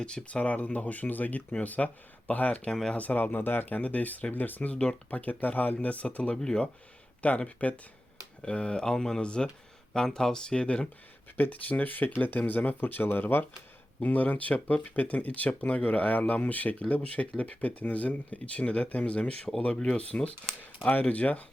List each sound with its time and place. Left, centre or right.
0.0 s speech: left
3.3 s speech: left
3.8 s speech: left
4.7 s speech: left
5.1 s speech: left
6.3 s speech: centre
7.2 s speech: left
11.3 s speech: left
14.0 s speech: left